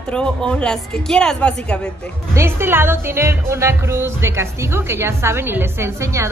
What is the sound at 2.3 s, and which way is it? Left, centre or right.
Speech, centre.